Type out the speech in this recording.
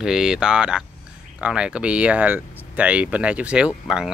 Thì to đặc. Con này có bị trầy bên đây chút xíu bằng.